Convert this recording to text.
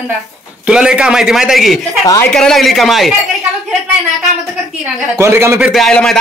तुला लय काम माहिती माहित आहे की आई करायला लागली काम आई. फिरत नाही ना, काम तर करते ना घरात. कोण रिकामी फिरते आईला माहित.